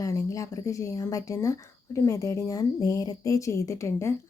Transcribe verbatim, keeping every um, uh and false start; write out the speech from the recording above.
ആണെങ്കിൽ അവർക്ക് ചെയ്യാൻ പറ്റുന്ന ഒരു മെത്തേഡ് ഞാൻ നേരത്തെ ചെയ്തിട്ടുണ്ട്.